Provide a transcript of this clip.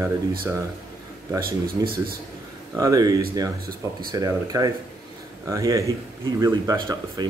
Out at his bashing his missus. There he is now. He's just popped his head out of the cave. Yeah, he really bashed up the female.